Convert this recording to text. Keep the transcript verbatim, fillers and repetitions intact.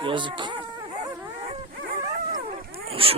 Yazık.